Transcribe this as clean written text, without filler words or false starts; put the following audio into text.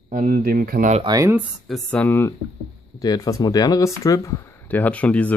An dem Kanal 1 ist dann der etwas modernere Strip. Der hat schon diese